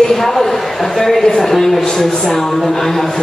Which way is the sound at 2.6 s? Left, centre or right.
Centre.